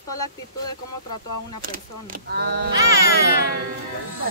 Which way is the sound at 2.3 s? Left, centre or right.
Right.